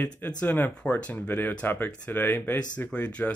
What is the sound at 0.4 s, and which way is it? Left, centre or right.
Speech, left.